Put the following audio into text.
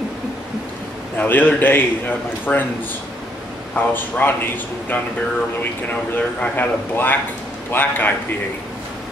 Now, the other day at my friend's house, Rodney's, we've done a beer over the weekend over there. I had a black IPA.